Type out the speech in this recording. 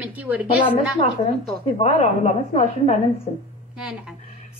I urgaz neɣ i tmeṭṭut. Wallah ma ssneɣ acu lmeɛna-nsen. Anɛam.